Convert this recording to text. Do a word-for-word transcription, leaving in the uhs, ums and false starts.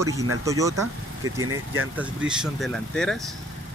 Original Toyota, que tiene llantas Bridgestone delanteras.